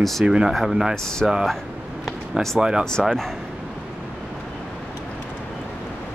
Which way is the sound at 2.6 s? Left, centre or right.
Centre.